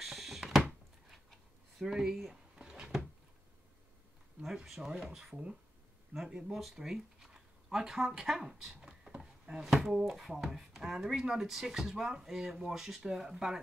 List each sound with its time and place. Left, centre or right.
0.0 s a sound: centre
1.9 s speech: centre
2.5 s drawer open or close: centre
4.6 s speech: centre
5.3 s speech: right
6.1 s speech: centre